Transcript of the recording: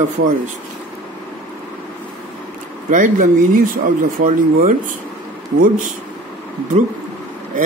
Forest. Write the meanings of the following words: woods, brook,